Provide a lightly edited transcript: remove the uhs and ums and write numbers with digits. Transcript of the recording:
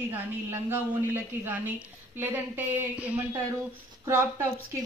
కానీ లంగా ఓనీలకి కానీ లేదంటే ఏమంటారు క్రాప్ టాప్స్కి.